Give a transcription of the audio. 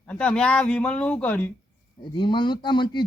અને તમે આ વિમલનું શું કર્યું? રીમલનું તમને.